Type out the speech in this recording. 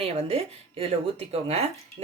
வந்து இதில் ஊற்றிக்கோங்க.